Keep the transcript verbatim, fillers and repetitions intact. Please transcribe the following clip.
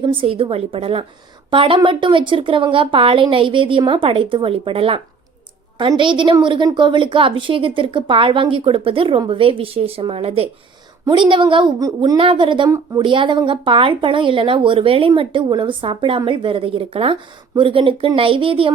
செய்து வழிபடலாம். படம் மட்டும் வச்சிருக்கிறவங்க பாலை நைவேத்தியமா படைத்து வழிபடலாம். அன்றைய தினம் முருகன் கோவிலுக்கு அபிஷேகத்திற்கு பால் வாங்கி கொடுப்பது ரொம்பவே விசேஷமானது. முடிந்தவங்க உண்ணாவிரதம், முடியாதவங்க பால் பழம் இல்லைன்னா ஒரு வேளை மட்டும் உணவு சாப்பிடாமல் விரதம் இருக்கலாம். முருகனுக்கு நைவேத்தியம்.